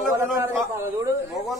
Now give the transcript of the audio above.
చూడు.